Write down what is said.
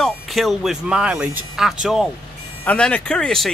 Not kill with mileage at all. And then a courier.